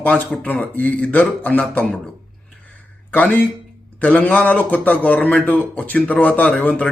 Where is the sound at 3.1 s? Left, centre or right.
Left.